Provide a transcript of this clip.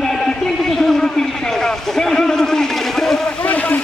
Ik denk dat we zo naar de finish gaan. We gaan zo naar de finish met de